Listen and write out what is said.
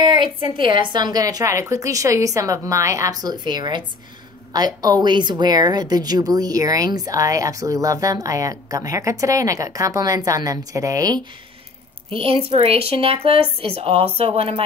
It's Cynthia, so I'm going to try to quickly show you some of my absolute favorites. I always wear the Jubilee earrings. I absolutely love them. I got my haircut today and I got compliments on them today. The Inspiration necklace is also one of my